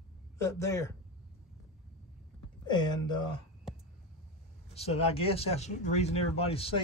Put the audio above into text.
Up there. And so I guess that's the reason everybody's saying.